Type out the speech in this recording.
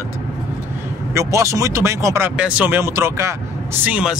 Eu posso muito bem comprar peça eu mesmo trocar? Sim, mas